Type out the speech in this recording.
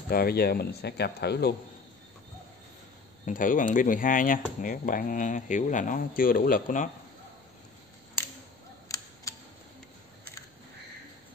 Rồi bây giờ mình sẽ cạp thử luôn. Mình thử bằng pin 12 nha, để các bạn hiểu là nó chưa đủ lực của nó.